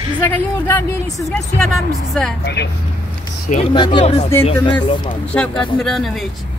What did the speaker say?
Bizlarga yordam bering, sizga suyanamiz biza. Hurmatli prezidentimiz Shavkat Miromonovich.